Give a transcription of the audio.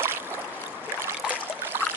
(no speech)